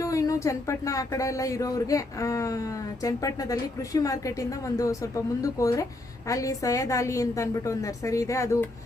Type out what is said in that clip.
ಇನ್ನು ಚನ್ನಪಟ್ಟಣ ಆ ಕಡೆ ಎಲ್ಲ ಇರೋರಿಗೆ ಚನ್ನಪಟ್ಟಣದಲ್ಲಿ ಕೃಷಿ ಮಾರ್ಕೆಟಿಂದ ಒಂದು ಸ್ವಲ್ಪ ಮುಂದಕ್ಕೆ ಹೋದರೆ ಅಲ್ಲಿ ಸೈಯದ್ ಅಲಿ ಅಂತ ಅಂದ್ಬಿಟ್ಟು ಒಂದು ನರ್ಸರಿ ಇದೆ. ಅದು.